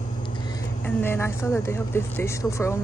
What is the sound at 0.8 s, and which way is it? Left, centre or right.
Speech, centre.